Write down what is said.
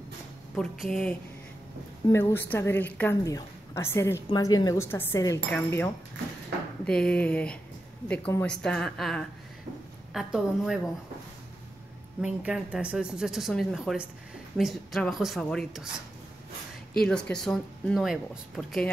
Porque me gusta ver el cambio, más bien me gusta hacer el cambio de cómo está a todo nuevo. Me encanta, estos son mis trabajos favoritos. Y los que son nuevos, porque